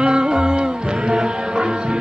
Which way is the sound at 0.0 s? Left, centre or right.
Right.